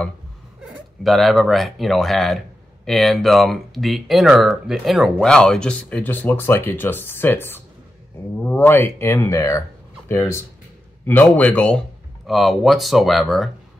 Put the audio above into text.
that I've ever, you know, had. And the inner well, it just looks like it just sits right in there. There's no wiggle whatsoever.